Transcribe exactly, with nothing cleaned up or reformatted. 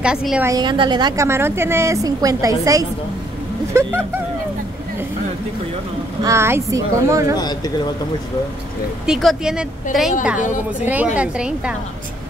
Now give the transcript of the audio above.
Casi le va llegando a la edad. Camarón tiene cincuenta y seis. Ay, sí, cómo no. Ah, al Tico le falta mucho todavía. Tico tiene treinta, treinta, treinta.